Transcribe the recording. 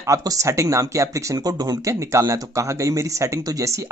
आपको सेटिंग नाम की एप्लीकेशन को ढूंढ के निकालना है। तो कहाँ गई मेरी सेटिंग, तो जैसी